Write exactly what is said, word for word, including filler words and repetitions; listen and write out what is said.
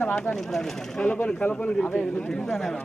కలపని కలపని.